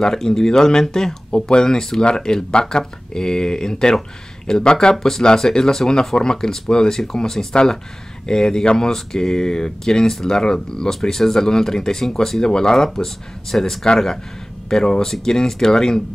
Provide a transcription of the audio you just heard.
Individualmente o pueden instalar el backup entero. El backup pues es la segunda forma que les puedo decir cómo se instala. Digamos que quieren instalar los presets del 1 al 35 así de volada, pues se descarga. Pero si quieren instalar